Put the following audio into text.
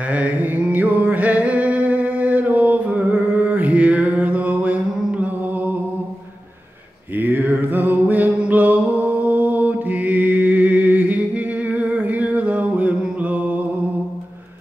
Hang your head over, hear the wind blow. Hear the wind blow, dear, hear the wind blow.